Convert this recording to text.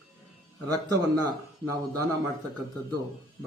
ರಕ್ತವನ್ನು ನಾವು ದಾನ ಮಾಡ್ತಕ್ಕಂಥದ್ದು.